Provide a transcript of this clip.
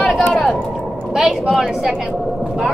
Gotta go to baseball in a second.